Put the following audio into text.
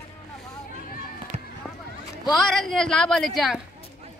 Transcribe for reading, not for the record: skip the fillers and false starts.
వారం చేసి లాభాలు ఇచ్చా.